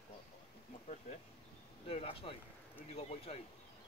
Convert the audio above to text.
What, my first fish? No, last night, when you got wiped out.